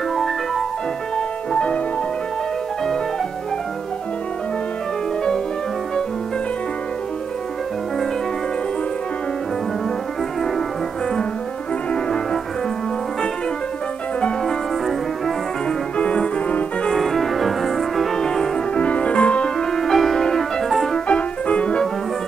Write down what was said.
(no speech)